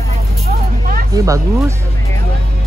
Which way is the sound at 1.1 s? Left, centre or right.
Centre.